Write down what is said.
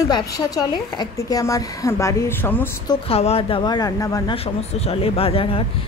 ব্যবসা চলে, একদিকে আমার বাড়ির সমস্ত খাওয়া দাওয়া রান্না বান্না সমস্ত চলে, বাজার হাট।